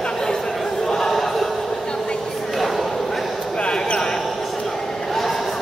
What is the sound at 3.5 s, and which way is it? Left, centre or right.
Basketball bounce, left.